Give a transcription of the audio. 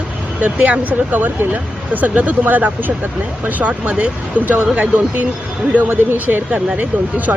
तर ते आम्ही सगळं कवर केलं. तर सगळं तर तुम्हाला दाखवू शकत नाही, पण शॉर्टमध्ये तुमच्याबरोबर काही 2-3 व्हिडिओमध्ये मी शेअर करणार आहे, 2-3 शॉर्ट.